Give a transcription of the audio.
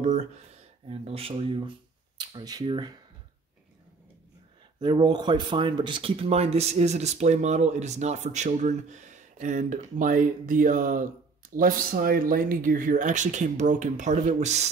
And I'll show you right here. They roll quite fine, but just keep in mind this is a display model. It is not for children. And the left side landing gear here actually came broken. Part of it was